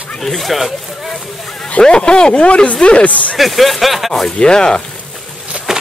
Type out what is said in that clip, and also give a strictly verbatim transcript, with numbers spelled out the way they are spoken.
Game time. Whoa, what is this? Oh, yeah.